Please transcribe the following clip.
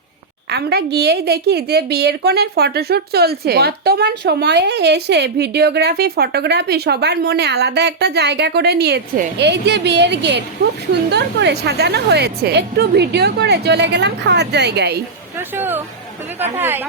আমরা গিয়েই দেখি যে বিয়ের কনের ফটোশুট চলছে। বর্তমান সময়ে এসে ভিডিওগ্রাফি, ফটোগ্রাফি সবার মনে আলাদা একটা জায়গা করে নিয়েছে। এই যে বিয়ের গেট খুব সুন্দর করে সাজানো হয়েছে। একটু ভিডিও করে চলে গেলাম খাওয়ার জায়গায়। টুসু, তুমি কোথায়?